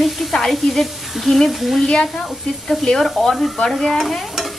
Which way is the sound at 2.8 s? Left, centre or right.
Centre.